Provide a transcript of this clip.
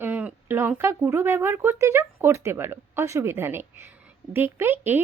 লঙ্কা গুঁড়ো ব্যবহার করতে চাও করতে পারো, অসুবিধা নেই। দেখবে এই।